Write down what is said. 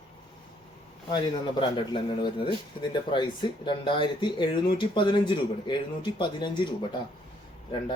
ആര്യൻ എന്ന ബ്രാൻഡഡിൽ തന്നെയാണ് വരുന്നത്. ഇതിന്റെ പ്രൈസ് 2715 രൂപയാണ്. 715 രൂപ കേട്ടോ.